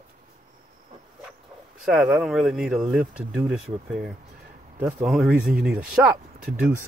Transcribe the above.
Besides, I don't really need a lift to do this repair. That's the only reason you need a shop to do